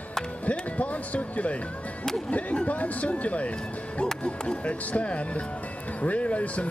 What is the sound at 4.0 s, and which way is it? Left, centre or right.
Speech, left.